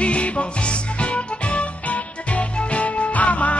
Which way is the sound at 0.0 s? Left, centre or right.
Left.